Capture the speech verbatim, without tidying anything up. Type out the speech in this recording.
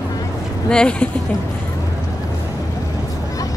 Nee.